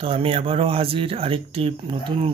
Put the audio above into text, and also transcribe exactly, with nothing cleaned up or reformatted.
তো আমি আবারও হাজির আরেকটি নতুন।